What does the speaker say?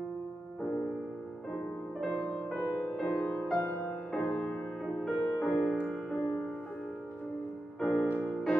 (no speech)